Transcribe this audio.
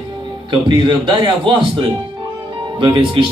Că prin răbdarea voastră vă veți câștiga.